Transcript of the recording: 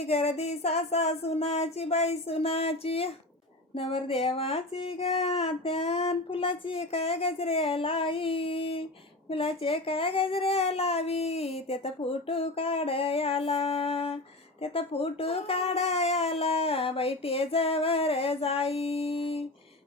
गर्दी सासा सुनाची बाई सुनाची. नवरदेवाची गा फुलाची काय गजरे लाई, फुलाचे काय गजरे लावी, तेथ फोटो काढायला, तेथ फोटो काढायला बैठे जवर जाई.